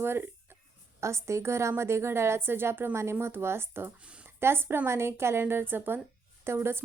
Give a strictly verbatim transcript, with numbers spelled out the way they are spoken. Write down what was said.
असते. घरामध्ये घड्याळाचं ज्याप्रमाणे महत्त्व असतं, त्याचप्रमाणे कॅलेंडरचं पण तेवढंच.